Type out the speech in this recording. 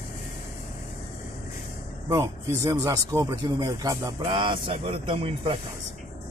Bom, fizemos as compras aqui no mercado da praça, agora estamos indo para casa.